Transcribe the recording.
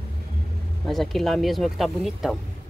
Mas aqui lá mesmo é o que tá bonitão.